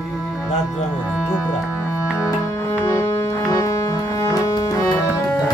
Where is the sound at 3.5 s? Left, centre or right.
Left.